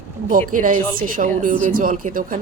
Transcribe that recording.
বকেরা এসছে সব উড়ে উড়ে জল খেতে ওখানে।